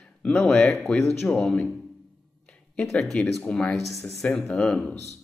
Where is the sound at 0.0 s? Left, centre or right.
Centre.